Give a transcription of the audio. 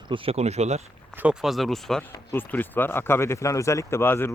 Rusça konuşuyorlar. Çok fazla Rus var. Rus turist var. Akabe'de falan özellikle bazı